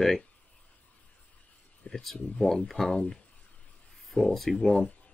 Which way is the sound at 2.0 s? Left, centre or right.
Centre.